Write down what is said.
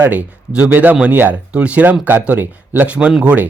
Zubeda Maniyar, Tulshiram Katore, Laxman Ghode.